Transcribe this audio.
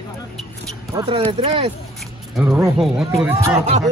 Otra de tres. El rojo, otro disparo.